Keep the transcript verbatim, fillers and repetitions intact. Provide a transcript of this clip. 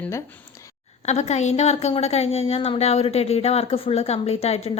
അപ്പോൾ കൈയിന്റെ വർക്കും കൂടെ കഴിഞ്ഞ് കഴിഞ്ഞാൽ നമ്മുടെ ആ ഒരു ടെഡിയുടെ work full complete ആയിട്ടുണ്ട്.